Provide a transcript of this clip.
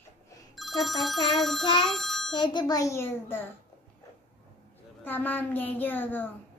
Top atarken kedi bayıldı. Tamam, geliyorum.